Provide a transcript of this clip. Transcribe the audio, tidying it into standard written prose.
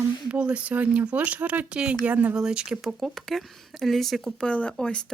Були сьогодні в Ужгороді, є невеличкі покупки. Лізі купили ось.